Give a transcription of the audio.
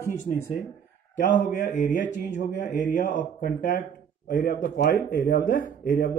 खींचने से क्या हो गया? एरिया चेंज हो गया, area of contact, area of the coil, area of the